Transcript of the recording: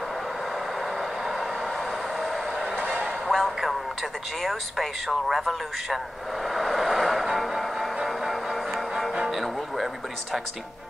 Welcome to the geospatial revolution. In a world where everybody's texting,